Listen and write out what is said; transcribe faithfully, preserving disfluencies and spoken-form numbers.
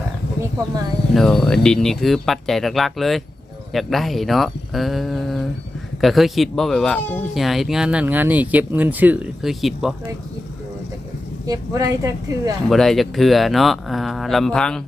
บ่มีความหมาย เนอะดินนี่คือปัจจัยหลักๆเลย อยากได้เนาะเออ ก็เคยคิดบ่แบบว่าโอ้ยอยากเฮ็ดงานนั่นงานนี่เก็บเงินซื้อเคยคิดบ่ เคยคิดอยู่แต่ก็เก็บบ่ได้จักเทื่อ บ่ได้จักเทื่อเนาะอ่าลำพัง